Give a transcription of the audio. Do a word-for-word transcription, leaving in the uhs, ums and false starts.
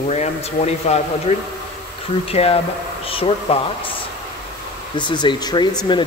Ram twenty-five hundred Crew Cab Short Box. This is a Tradesman.